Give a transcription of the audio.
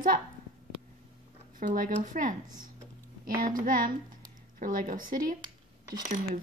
Up for LEGO Friends. And then for Lego City, just remove